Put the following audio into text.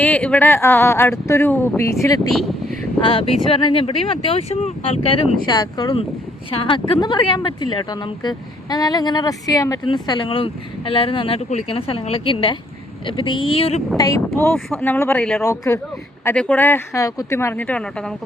ഇവിടെ അടുത്തൊരു ബീച്ചിലെത്തി. ബീച്ച് പറഞ്ഞു കഴിഞ്ഞാൽ ഇവിടെയും അത്യാവശ്യം ആൾക്കാരും ഷാക്കുകളും, ഷാക്കെന്ന് പറയാൻ പറ്റില്ല കേട്ടോ നമുക്ക്, എന്നാലും ഇങ്ങനെ റെസ്റ്റ് ചെയ്യാൻ പറ്റുന്ന സ്ഥലങ്ങളും എല്ലാവരും നന്നായിട്ട് കുളിക്കുന്ന സ്ഥലങ്ങളൊക്കെ ഉണ്ട്. ഇപ്പം ഇത് ഈ ഒരു ടൈപ്പ് ഓഫ് നമ്മൾ പറയില്ലേ റോക്ക്, അതേ കൂടെ കുത്തി മറിഞ്ഞിട്ട് വേണം കേട്ടോ നമുക്ക്.